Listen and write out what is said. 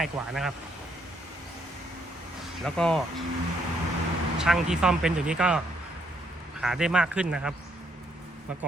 ายกว่านะครับ แล้วก็ ช่างที่ซ่อมเป็นเดี๋ยวนี้ก็ หาได้มากขึ้นนะครับ เมื่อก่